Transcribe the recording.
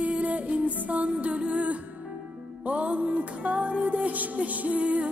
İnsan dölü, on kardeş beşi.